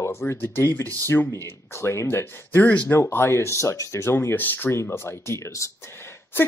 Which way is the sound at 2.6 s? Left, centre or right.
Centre.